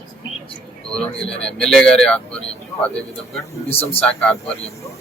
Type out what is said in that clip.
గౌరవనీయులైన ఎమ్మెల్యే గారి ఆధ్వర్యంలో, అదేవిధంగా టూరిజం శాఖ ఆధ్వర్యంలో.